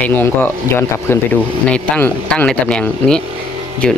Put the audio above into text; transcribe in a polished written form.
งงก็ย้อนกลับคืนไปดูในตั้งในตำแหน่งนี้ อยู่